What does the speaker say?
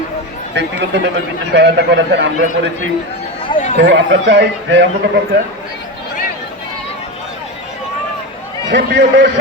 ব্যক্তিগতভাবে কিছু সহায়তা করেছেন, আমরা করেছি। তো আমরা চাই যে অন্তত পক্ষে সুপ্রিয় দর্শক।